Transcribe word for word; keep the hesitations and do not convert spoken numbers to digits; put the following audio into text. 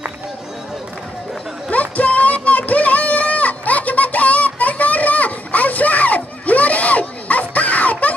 مكة العراق الشعب يريد إسقاط.